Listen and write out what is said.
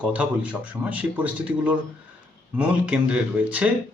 কথা বলি সবসময়, সেই পরিস্থিতিগুলোর মূল কেন্দ্রে রয়েছে।